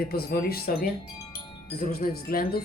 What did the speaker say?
Pozwolisz sobie, z różnych względów.